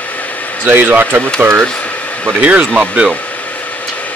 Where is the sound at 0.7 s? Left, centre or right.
Right.